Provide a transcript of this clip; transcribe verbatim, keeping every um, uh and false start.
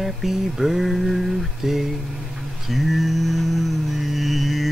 Happy birthday to you.